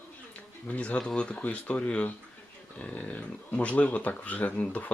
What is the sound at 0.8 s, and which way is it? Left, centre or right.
Speech, left.